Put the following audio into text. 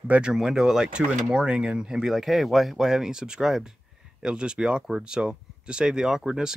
bedroom window at like 2 in the morning and be like, hey, why haven't you subscribed? It'll just be awkward. So to save the awkwardness.